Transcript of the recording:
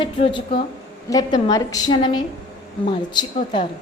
రోజుకో లేకపోతే మరుక్షణమే మర్చిపోతారు.